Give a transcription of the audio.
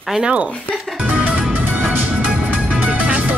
I know. The castle.